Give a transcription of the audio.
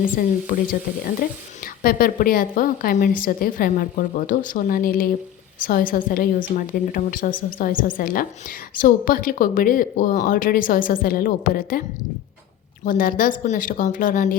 ಮೆಣಸಿನ ಪುಡಿ ಜೊತೆಗೆ, ಅಂದರೆ ಪೆಪ್ಪರ್ ಪುಡಿ ಅಥವಾ ಕಾಯಿ ಮೆಣಸು ಜೊತೆಗೆ ಫ್ರೈ ಮಾಡ್ಕೊಳ್ಬೋದು. ಸೊ ನಾನಿಲ್ಲಿ ಸೋಯ್ ಸಾಸ್ ಎಲ್ಲ ಯೂಸ್ ಮಾಡ್ತೀನಿ, tomato sauce, soy sauce ಎಲ್ಲ. ಸೊ ಉಪ್ಪು ಹಾಕ್ಲಿಕ್ಕೆ ಹೋಗಬೇಡಿ, ಆಲ್ರೆಡಿ ಸೋಯ್ ಸಾಸಲ್ಲೆಲ್ಲ ಉಪ್ಪಿರುತ್ತೆ. ಒಂದು ಅರ್ಧ ಸ್ಪೂನಷ್ಟು ಕಾರ್ನ್ಫ್ಲವರ್ನ.